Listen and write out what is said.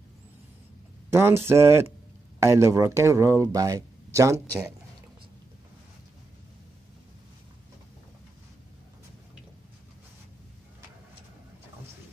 Concert I Love Rock and Roll by Joan Jett.